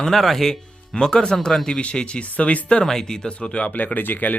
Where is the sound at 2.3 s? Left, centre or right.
Left.